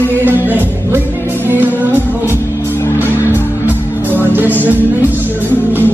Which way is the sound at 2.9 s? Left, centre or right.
Right.